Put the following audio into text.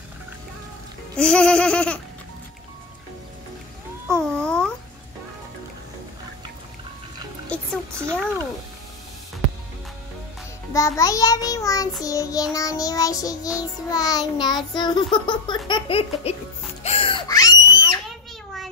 Aww. It's so cute. Bye-bye everyone. See you again on the Games Vlog. Now some more words. Hi everyone.